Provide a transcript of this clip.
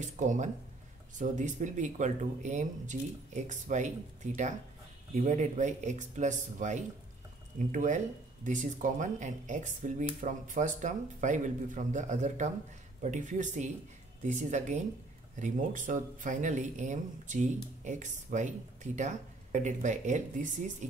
Is common, so this will be equal to m g x y theta divided by x plus y into L. This is common and x will be from first term, y will be from the other term. But if you see, this is again removed. So finally m g x y theta divided by L, this is